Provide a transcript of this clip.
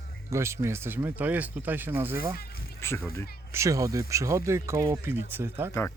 Gośćmi jesteśmy. To jest, tutaj się nazywa? Przychody. Przychody. Przychody koło Pilicy, tak? Tak.